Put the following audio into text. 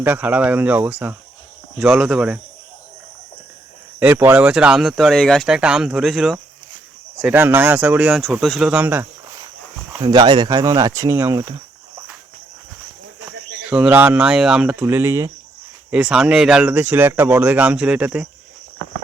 খারাপ একদম যে অবস্থা, জল হতে পারে। এর পরের বছর আম ধরতে পারে। এই গাছটা একটা আম ধরেছিল, সেটা নাই আশা করি, কারণ ছোটো ছিল তো আমটা। যাই দেখায় তোমাদের আছে নি আমটা সুন্দর, আর নাই, আমটা তুলে নিয়ে। এই সামনে এই ডালটাতে ছিল একটা বড় দেখে আম ছিল এটাতে।